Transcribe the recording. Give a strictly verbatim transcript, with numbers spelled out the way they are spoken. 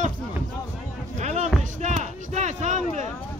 Əlam işlə, işlə səndir.